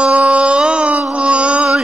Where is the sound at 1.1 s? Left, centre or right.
Right.